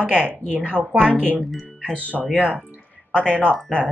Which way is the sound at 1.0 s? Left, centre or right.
Centre.